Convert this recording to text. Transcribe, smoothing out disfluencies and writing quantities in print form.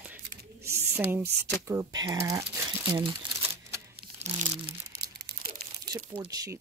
Same sticker pack and chipboard sheet.